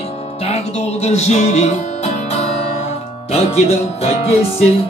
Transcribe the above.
Так долго жили, так и да в Одессе.